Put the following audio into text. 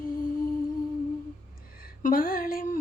ಬಾಳೆಂಬ.